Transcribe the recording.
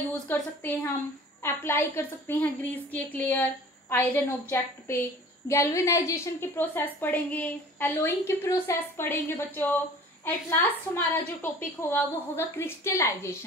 Use कर सकते हैं, हम अप्लाई कर सकते हैं ग्रीस की एक layer iron object पे। गैल्वेनाइजेशन की प्रोसेस पढ़ेंगे, एलोइंग की प्रोसेस पढ़ेंगे बच्चों। एट लास्ट हमारा जो टॉपिक होगा वो होगा क्रिस्टलाइजेशन।